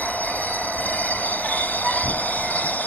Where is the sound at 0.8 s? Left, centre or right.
Left.